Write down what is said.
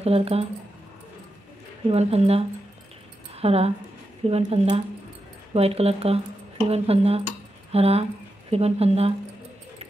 Colour का, फिर 1 फंदा हरा, फिर 1 फंदा वाइट कलर का, फिर 1 फंदा हरा, फिर 1 फंदा।